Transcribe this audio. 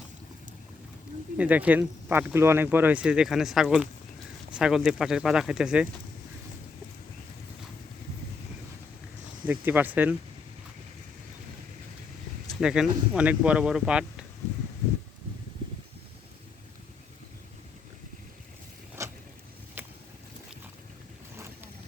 এই দেখেন পাটগুলো অনেক বড় হয়েছে, যেখানে ছাগল দিয়ে পাটের পাতা খাইতেছে, দেখতে পারছেন। দেখেন অনেক বড় বড় পাট।